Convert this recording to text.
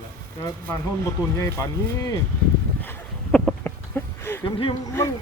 แต่บ้านเฮาบ่ต้นใหญ่ปานนี้ เต็มที่มัน